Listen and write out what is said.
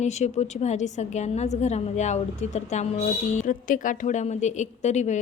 आणि शेपूची भाजी सगळ्यांनाच घरामध्ये आवडते, तर त्यामुळं ती प्रत्येक आठवड्यामध्ये एक तरी वेळ.